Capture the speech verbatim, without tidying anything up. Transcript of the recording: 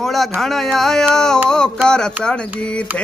घण आया ओ करसण जी।